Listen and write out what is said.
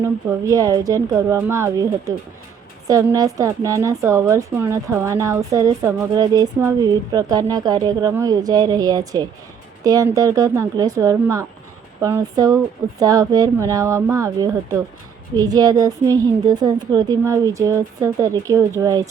ભવ્ય આયોજન કરવામાં આવ્યું હતું. સંઘના સ્થાપનાના 100 વર્ષ પૂર્ણ થવાના અવસરે સમગ્ર દેશમાં વિવિધ પ્રકારના કાર્યક્રમો યોજાઈ રહ્યા છે. તે અંતર્ગત અંકલેશ્વરમાં પણ ઉત્સવ ઉત્સાહભેર મનાવવામાં આવ્યો હતો. વિજયાદશમી હિન્દુ સંસ્કૃતિમાં વિજયોત્સવ તરીકે ઉજવાય છે.